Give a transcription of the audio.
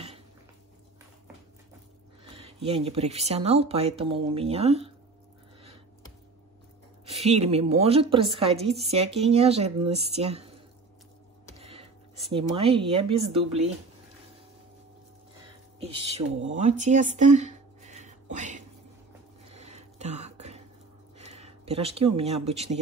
Я не профессионал, поэтому у меня в фильме может происходить всякие неожиданности. Снимаю я без дублей. Еще тесто. Ой. Так. Пирожки у меня обычно.